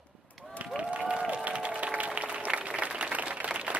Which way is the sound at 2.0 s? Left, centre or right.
Right.